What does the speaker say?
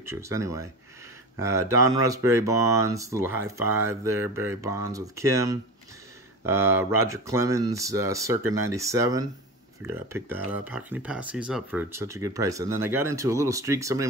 Pictures. Anyway, Donruss, Barry Bonds, little high five there, Barry Bonds with Kim. Roger Clemens, circa 97. Figured I'd pick that up. How can you pass these up for such a good price? And then I got into a little streak. Somebody